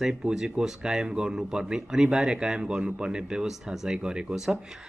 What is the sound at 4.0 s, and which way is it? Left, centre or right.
Speech, centre.